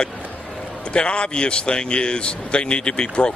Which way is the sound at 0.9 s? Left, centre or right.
Left.